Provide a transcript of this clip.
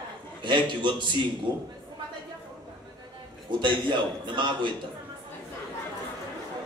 He kiugo single. Gũteithia ũ nĩ magwĩta.